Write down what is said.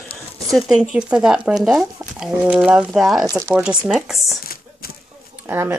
So thank you for that, Brenda. I love that. It's a gorgeous mix. And I'm